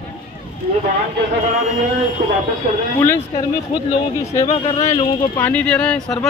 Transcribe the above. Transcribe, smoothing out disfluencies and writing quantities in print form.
ये वाहन कैसा खड़ा भैया, इसको वापस कर दें। पुलिसकर्मी खुद लोगों की सेवा कर रहे हैं, लोगों को पानी दे रहे हैं, शरबत।